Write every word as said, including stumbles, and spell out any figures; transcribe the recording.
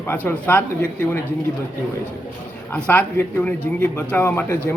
પાછળ સાત વ્યક્તિઓની જિંદગી બચતી હોય છે. આ સાત વ્યક્તિઓની જિંદગી બચાવવા માટે જેમ.